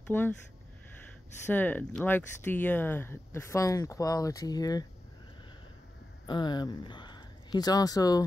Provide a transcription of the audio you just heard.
Epworth said likes the phone quality here. He's also